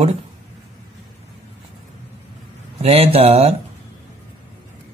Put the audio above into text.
Rather.